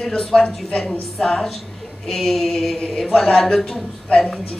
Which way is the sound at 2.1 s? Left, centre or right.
Centre.